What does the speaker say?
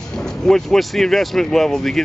What's the investment level to get